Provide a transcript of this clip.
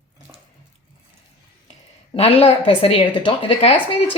நல்லா பெசரி எடுத்துட்டோம். இது காஷ்மீரி.